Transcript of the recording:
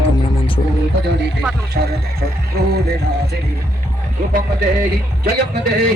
তোমরা মন্ত্র। রূপং দেহি জয়ং দেহি।